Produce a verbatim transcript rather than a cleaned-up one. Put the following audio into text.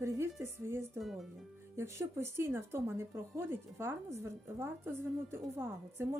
Перевірте своє здоров'я. Якщо постійна втома не проходить, варто звернути увагу. Це може